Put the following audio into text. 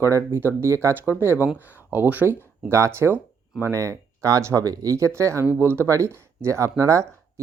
শিকড়ের ভিতর দিয়ে কাজ করবে এবং অবশ্যই গাছেও মানে কাজ হবে। এই ক্ষেত্রে আমি বলতে পারি যে আপনারা।